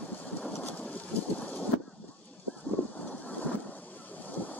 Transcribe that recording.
(no speech)